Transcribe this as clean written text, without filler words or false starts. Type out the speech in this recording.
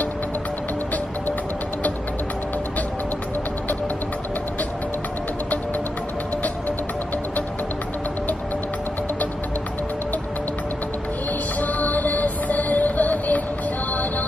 ईशानः सर्वविद्यानां।